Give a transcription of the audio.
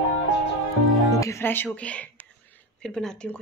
Okay, fresh होके फिर बनाती हूँ।